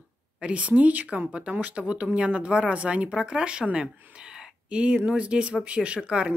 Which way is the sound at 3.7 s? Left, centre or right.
Centre.